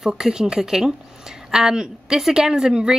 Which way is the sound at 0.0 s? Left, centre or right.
Centre.